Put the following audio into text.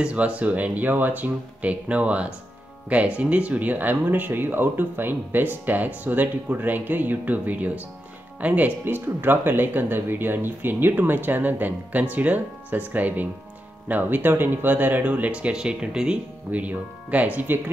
Is Vasu and you're watching Technovas. Guys, in this video I'm going to show you how to find best tags so that you could rank your YouTube videos. And guys, please do drop a like on the video, and if you're new to my channel then consider subscribing. Now without any further ado, let's get straight into the video. Guys, if you're